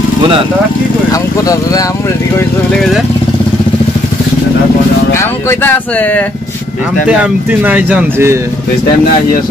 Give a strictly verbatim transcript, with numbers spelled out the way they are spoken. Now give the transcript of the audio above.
আম ক'ত আছে? আম ৰেডি কৰিছো বুলি কৈছে। আম কইটা আছে? আমতে আমতি নাই জানছে। বেছি টাইম নাই, আহি আছো।